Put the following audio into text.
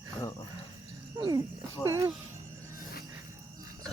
Oo.